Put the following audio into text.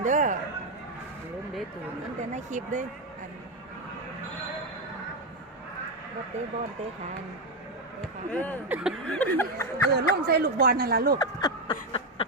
เด้อ ลงเด้ตูน ตั้งแต่ในคลิปเด้ออัน บ่เตะบอลเตะขานี่เตะขา เออ ลงใส่ลูกบอลนั่นล่ะลูก